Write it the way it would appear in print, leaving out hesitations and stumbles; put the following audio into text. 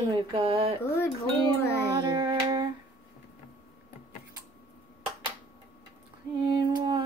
We've got Good clean boy. Water. Clean water.